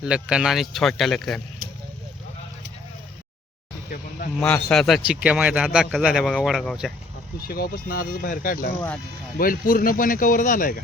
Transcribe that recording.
लखन आणि छोट्या लखन. मासाचा चिक्क्या मैदानात दाखल झाल्या बघा वडगावच्या. पुसेगावपासून आजच बाहेर काढला. बैल पूर्णपणे कव्हर झालाय का?